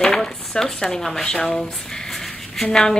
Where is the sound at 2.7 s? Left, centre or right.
Centre.